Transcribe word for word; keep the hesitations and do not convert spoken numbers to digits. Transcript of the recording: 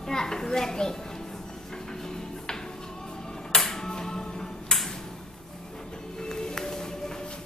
Get ready.